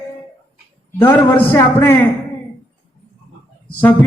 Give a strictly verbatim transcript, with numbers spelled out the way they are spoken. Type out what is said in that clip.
દર વર્ષે આપણે સભ્યો.